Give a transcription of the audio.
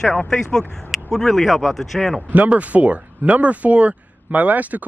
Chat on Facebook would really help out the channel. Number four, my last two